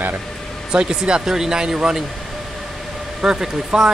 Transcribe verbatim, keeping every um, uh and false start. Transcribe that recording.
Matter. So you can see that thirty ninety running perfectly fine.